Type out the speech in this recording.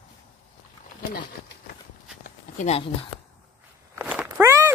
Akin na. Akin na, akin na. Friends!